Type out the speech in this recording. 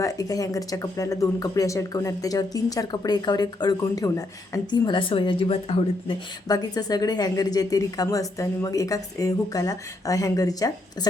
एका हँगरच्या कपड्याला दोन कपडे असे अडकवणार, त्याच्यावर तीन चार कपडे एकावर एक अडकवून ठेवणार आणि ती मला सवय अजिबात आवडत नाही. बाकीचं सगळे हँगर जे ते रिकामं असतं आणि मग एका हुकाला हँगरच्या.